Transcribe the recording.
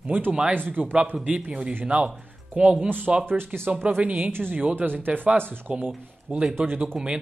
Muito mais do que o próprio Deepin original, com alguns softwares que são provenientes de outras interfaces, como o leitor de